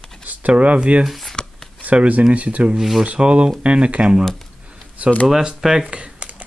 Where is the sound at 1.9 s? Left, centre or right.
Right.